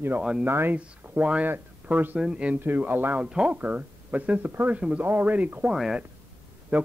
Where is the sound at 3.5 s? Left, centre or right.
Right.